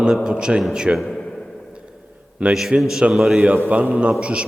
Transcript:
Poczęcie. Najświętsza Maryja Panna przyszła.